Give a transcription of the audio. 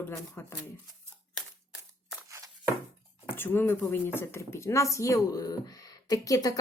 Проблем хватає. Чому ми повинні це терпіти? У нас є така.